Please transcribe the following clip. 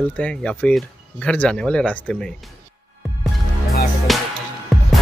मिलते हैं या फिर घर जाने वाले रास्ते में।